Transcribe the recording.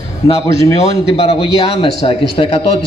Να αποζημιώνει την παραγωγή άμεσα και στο 100%